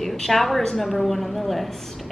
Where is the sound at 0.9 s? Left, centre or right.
Centre.